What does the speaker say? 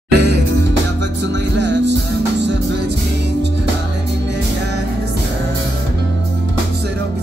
Dawać co najlepsze, muszę być kimś, ale nim nie jestem. Muszę robić.